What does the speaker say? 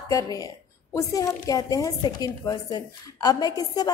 कर रहे हैं, उसे हम कहते हैं सेकंड पर्सन। अब मैं किससे